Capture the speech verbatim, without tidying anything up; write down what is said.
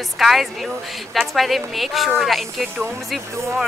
Sky is blue, that's why they make sure that इनके Doms भी blue हों।